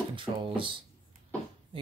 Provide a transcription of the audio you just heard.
controls.